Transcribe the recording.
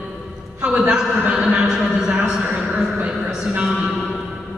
How would that prevent a natural disaster, an earthquake, or a tsunami?